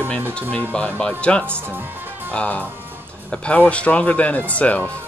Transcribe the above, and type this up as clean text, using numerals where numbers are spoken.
Recommended to me by Mike Johnston. A power stronger than itself.